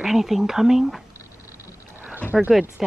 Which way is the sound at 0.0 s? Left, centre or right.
Centre.